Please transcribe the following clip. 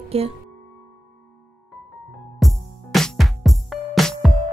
Yeah.